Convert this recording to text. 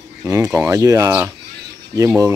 Còn ở dưới mương.